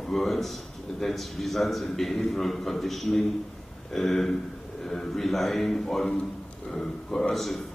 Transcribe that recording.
Words that results in behavioral conditioning, relying on coercive.